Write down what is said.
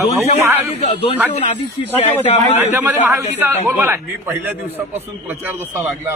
200हून अधिक सीट राज्यामध्ये महायुतीचा बोलबाला आहे. मी पहिल्या दिवसापासून प्रचार जसा लागला.